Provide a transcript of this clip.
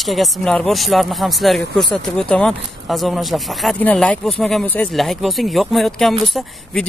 Simlar bor, shularni ham sizlarga ko'rsatib o'taman. Aziz obunachilar, faqatgina like bosmagan bo'lsangiz, like bosing, yoqmayotgan bo'lsa video.